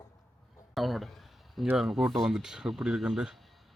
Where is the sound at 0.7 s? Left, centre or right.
Centre.